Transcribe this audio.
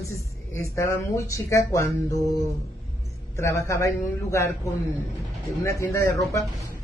Entonces estaba muy chica cuando trabajaba en un lugar con una tienda de ropa.